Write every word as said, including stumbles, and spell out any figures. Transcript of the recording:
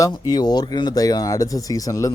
ഈ ഓർക്കിഡിന്റെ തൈകളാണ് അടുത്ത സീസണിൽ.